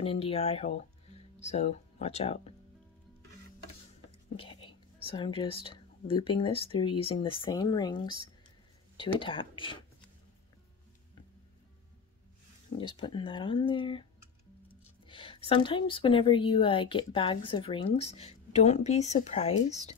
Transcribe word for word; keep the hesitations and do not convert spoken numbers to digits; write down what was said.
Into your eye hole, so watch out. Okay, so I'm just looping this through using the same rings to attach. I'm just putting that on there. Sometimes whenever you uh, get bags of rings, don't be surprised.